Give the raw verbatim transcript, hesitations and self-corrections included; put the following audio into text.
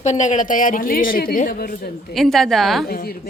ಉತ್ಪನ್ನಗಳ ತಯಾರಿಕೆ ಇಲ್ಲಿ ನಡೀತದೆ. ಎಂತದ?